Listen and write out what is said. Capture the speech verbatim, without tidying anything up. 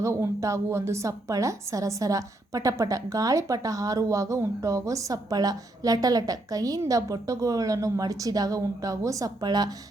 ಉಂಟಾಗುವ ಒಂದು ಸಪ್ಪಳ ಸರಸರ. ಪಟಪಟ ಗಾಳಿಪಟ ಹಾರುವಾಗ ಉಂಟಾಗುವ ಸಪ್ಪಳ. ಲಟಲಟ ಕೈಯಿಂದ ಬಟ್ಟೆಗಳನ್ನು ಮಡಚಿದಾಗ ಉಂಟಾಗುವ ಸಪ್ಪಳ.